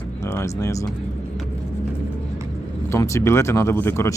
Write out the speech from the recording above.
Давай знизу. Потім ці білети треба буде, коротше.